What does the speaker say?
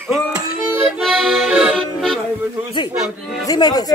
Zi, zi mai des.